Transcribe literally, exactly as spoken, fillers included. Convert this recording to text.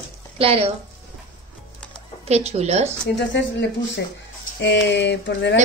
Claro. Qué chulos. Y entonces le puse eh, por delante.